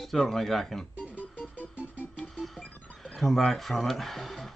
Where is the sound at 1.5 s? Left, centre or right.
Right.